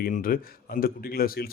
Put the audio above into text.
இன்று அந்த குட்டிகளை சேல்ஸ்.